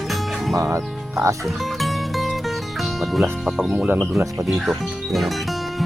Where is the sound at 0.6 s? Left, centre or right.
Right.